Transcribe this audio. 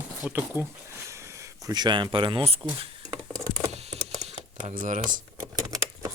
Отаку. Включаємо переноску. Так, зараз.